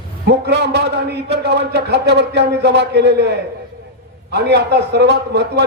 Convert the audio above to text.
मुक्रामाबाद आणि इतर गावांच्या खात्यावरती आम्ही जमा केलेले आहे. आणि आता सर्वात महत्वाची.